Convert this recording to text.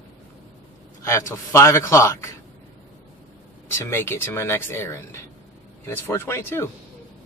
I have till 5 o'clock to make it to my next errand. And it's 4:22.